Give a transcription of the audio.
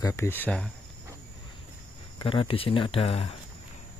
Bisa, karena di sini ada.